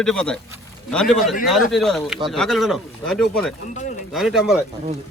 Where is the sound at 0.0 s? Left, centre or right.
Centre.